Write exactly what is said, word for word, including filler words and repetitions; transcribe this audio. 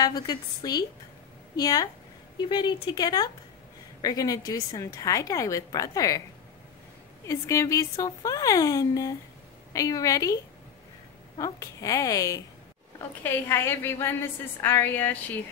Have a good sleep? Yeah? You ready to get up? We're gonna do some tie-dye with brother. It's gonna be so fun. Are you ready? Okay. Okay, hi everyone. This is Aria. She